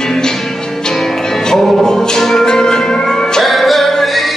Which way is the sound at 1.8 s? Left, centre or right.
Centre.